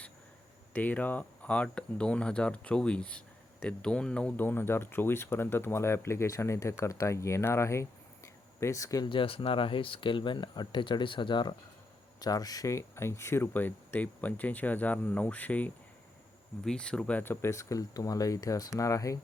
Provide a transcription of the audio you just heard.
13/8/2024 ते 2/9/2024पर्यंत तुम्हाला ॲप्लिकेशन इथे करता येणार आहे. पे स्केल जे असणार आहे, स्केल 1 48,480 रुपये ते 85,920 रुपयाचं पे स्केल तुम्हाला इथे असणार आहे.